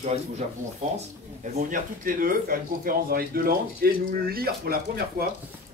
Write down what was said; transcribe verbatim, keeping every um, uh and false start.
Au Japon, en France. Elles vont venir toutes les deux faire une conférence dans les deux langues et nous lire pour la première fois.